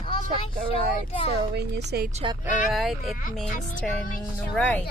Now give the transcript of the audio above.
Chuck a right. So when you say chuck a right, it means turning right.